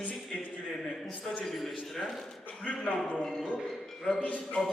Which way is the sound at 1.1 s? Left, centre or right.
Left.